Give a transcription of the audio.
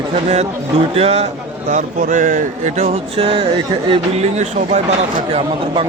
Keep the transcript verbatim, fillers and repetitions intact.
এখানে দুইটা, তারপরে এটা হচ্ছে এখা- এই বিল্ডিংয়ে সবাই ভাড়া থাকে আমাদের।